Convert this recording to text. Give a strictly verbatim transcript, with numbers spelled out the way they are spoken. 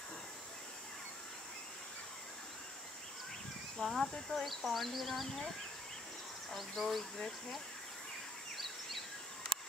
वहाँ पे तो एक पॉन्ड हिरन है और दो इग्रेट है।